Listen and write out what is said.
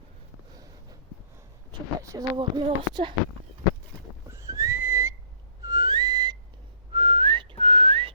Czekajcie, zawołamy owce.